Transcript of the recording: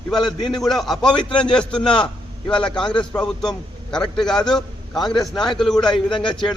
ఇవాళ దీన్ని కూడా అపవిత్రం చేస్తున్న ఇవాళ కాంగ్రెస్ ప్రభుత్వం కరెక్ట్ కాదు. కాంగ్రెస్ నాయకులు కూడా ఈ విధంగా చేయడం.